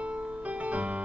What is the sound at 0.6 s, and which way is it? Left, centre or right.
Music, right.